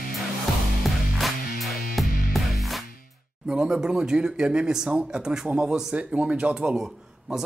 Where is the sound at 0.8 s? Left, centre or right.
Centre.